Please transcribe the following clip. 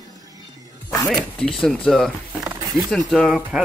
Oh man, decent pattern.